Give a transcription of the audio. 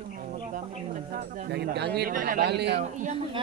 Gangit-gangit, mga bali.